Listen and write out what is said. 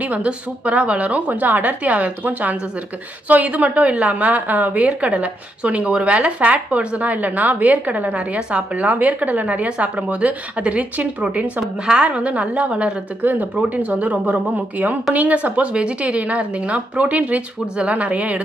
வந்து சூப்பராக வளரும், கொஞ்சம் அடர்த்தி ஆகிறதுக்கும் சான்சஸ் இருக்குது. ஸோ இது மட்டும் இல்லாமல் வேர்க்கடலை. ஸோ நீங்கள் ஒரு வேளை ஃபேட் பர்சனாக இல்லைன்னா வேர்க்கடலை நிறையா சாப்பிட்லாம். வேர்க்கடலை நிறையா சாப்பிடும்போது அது rich in proteins. Hair வந்து நல்லா வளர்கிறதுக்கு இந்த ப்ரோட்டீன்ஸ் வந்து ரொம்ப ரொம்ப முக்கியம். நீங்கள் சப்போஸ் வெஜிடேரியனாக இருந்தீங்கன்னா protein rich foods எல்லாம் நிறைய.